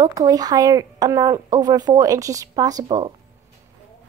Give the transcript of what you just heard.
Locally higher amount over 4 inches possible.